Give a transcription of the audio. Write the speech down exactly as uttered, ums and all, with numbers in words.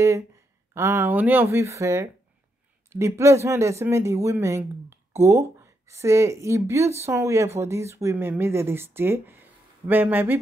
Uh, Ooni of Ife, the place wey dem say make the women go, say e build somewhere for these women make dem dey stay. But my people.